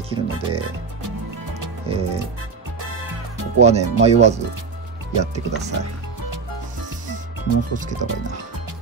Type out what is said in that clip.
きるので、ここはね、迷わずやってください。もう少しつけた方がいいな。